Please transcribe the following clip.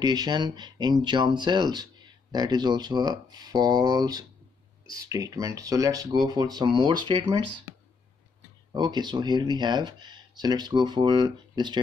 Mutation in germ cells. That is also a false statement. So let's go for some more statements. Okay, so here we have, so let's go for the statement.